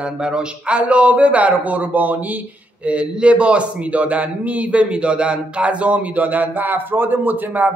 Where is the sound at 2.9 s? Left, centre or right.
Right.